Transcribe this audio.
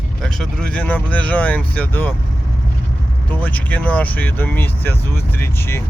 Так що, друзі, наближаємося до точки нашої, до місця зустрічі.